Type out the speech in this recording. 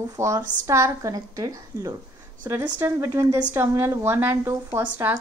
For star connected load. So resistance between this terminal 1 and 2 for star.